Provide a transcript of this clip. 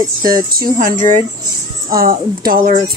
The $200 dollar.